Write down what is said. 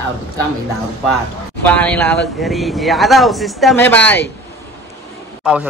काम 10 रुपयात पाणी आलं घरी. यादव सिस्टम है भाई. पाहू.